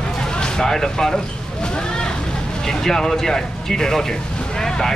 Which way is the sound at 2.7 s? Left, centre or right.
Centre.